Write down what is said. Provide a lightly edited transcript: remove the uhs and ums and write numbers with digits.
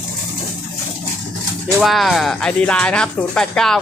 ที่ว่า ID Line นะครับ 089